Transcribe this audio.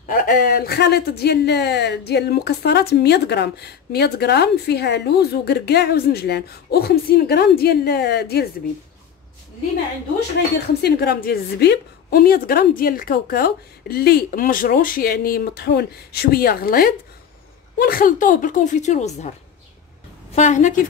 الخليط ديال المكسرات 100 غرام، 100 غرام فيها لوز وقرقاع وزنجلان، و50 غرام ديال الزبيب. اللي ما عندوش غيدير 50 غرام ديال الزبيب و100 غرام ديال الكاوكاو اللي مجروش يعني مطحون شوية غليظ، ونخلطوه بال confiture والزهر. فهنا كيف.